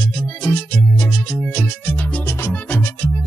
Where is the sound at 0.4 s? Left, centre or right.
Left.